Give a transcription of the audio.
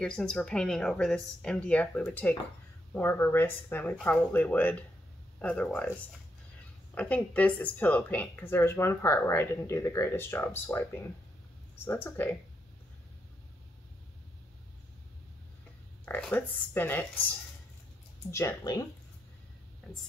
Here, since we're painting over this MDF, we would take more of a risk than we probably would otherwise. I think this is pillow paint because there was one part where I didn't do the greatest job swiping. So that's okay. All right, let's spin it gently and see.